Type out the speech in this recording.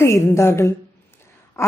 இருந்தார்கள்.